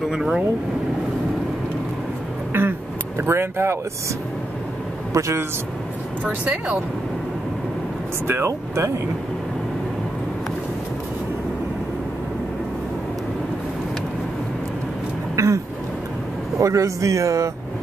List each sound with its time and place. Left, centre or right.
0.1 s speech: centre
2.5 s a sound: right
3.2 s speech: right
5.1 s a man's voice: right
6.2 s speech: right
8.3 s speech: right
15.3 s a sound: right
16.5 s speech: right